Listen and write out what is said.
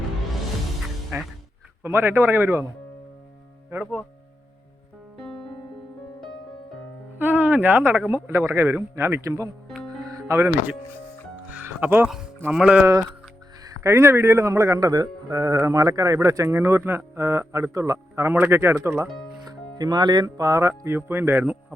അമ്മമാർ എന്റെ പുറകെ വരുവാന്നോ? എവിടെ പോവാ? ഞാൻ നടക്കുമ്പോൾ എന്റെ പുറകെ വരും, ഞാൻ നിൽക്കുമ്പം അവർ നിൽക്കും. അപ്പോൾ നമ്മൾ കഴിഞ്ഞ വീഡിയോയിൽ നമ്മൾ കണ്ടത് മാലക്കര ഇവിടെ ചെങ്ങന്നൂരിന് അടുത്തുള്ള ആറന്മുളയ്ക്കൊക്കെ അടുത്തുള്ള ഹിമാലയൻ പാറ വ്യൂ പോയിന്റ് ആയിരുന്നു.